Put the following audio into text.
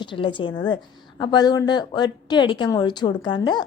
ചെയ്യുന്നത്. അപ്പോൾ അതുകൊണ്ട് ഒറ്റയടിക്കങ്ങ് ഒഴിച്ചു കൊടുക്കാണ്ട്.